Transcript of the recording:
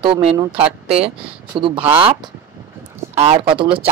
Menu থাকতে শুধু ভাত আর কতগুলো।